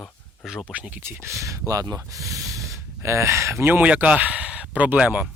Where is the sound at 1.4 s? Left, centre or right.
Right.